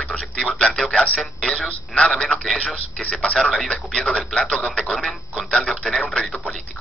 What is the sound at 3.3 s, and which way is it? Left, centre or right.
Speech, centre.